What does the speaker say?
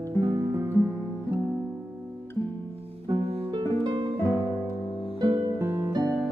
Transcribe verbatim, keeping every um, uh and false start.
(no speech)